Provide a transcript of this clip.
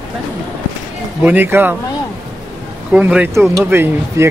Bunica, cum vrei tu, nu bei în fiecare.